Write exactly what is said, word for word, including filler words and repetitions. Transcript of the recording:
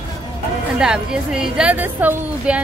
अन्त हामी चाहिँ यसरी जाँदैछौँ बिहान।